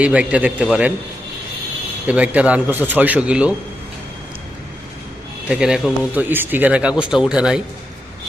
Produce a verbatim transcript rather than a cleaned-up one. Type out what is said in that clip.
এই বাইকটা দেখতে পারেন, এই বাইকটা রান করছে ছয়শো কিলো। দেখেন, এখন পর্যন্ত স্টিকারের কাগজটা উঠে নাই।